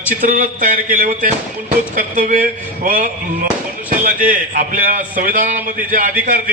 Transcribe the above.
चित्ररथ तयार केले व त्या मूलभूत कर्तव्य व मनुष्याला जे आपल्या संविधानामध्ये जे अधिकार.